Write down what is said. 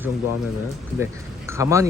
정도 하면은. 근데 가만히.